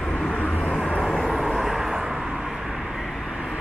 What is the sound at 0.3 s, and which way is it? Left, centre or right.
Vehicle, left.